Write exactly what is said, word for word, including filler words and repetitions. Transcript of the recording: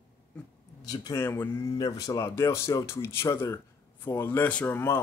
Japan will never sell out. They'll sell to each other for a lesser amount.